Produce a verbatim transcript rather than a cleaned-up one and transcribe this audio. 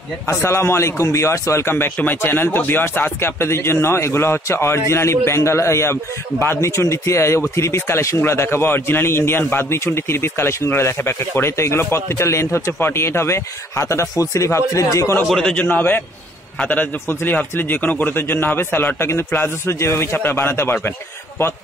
আসসালামু আলাইকুম viewers, welcome back to my channel. তো ভিউয়ার্স, আজকে আপনাদের জন্য এগুলো হচ্ছে originally Bengal বাদমি Chundi three piece কালেকশনগুলো দেখাবো। Originally Indian বাদমি Chundi three piece কালেকশনগুলো দেখাবো এক এক করে। তো এগুলো প্রত্যেকটা লেন্থ হচ্ছে ফর্টি এইট হবে, হাতাটা full sleeve half sleeve যে কোনো গ্রোথের জন্য হবে। হাতাটা full sleeve half sleeve যে কোনো গ্রোথের জন্য হবে। সালোয়ারটা কিন্তু প্লাজো স্যুট যেভাবে ইচ্ছা আপনারা বানাতে পারবেন।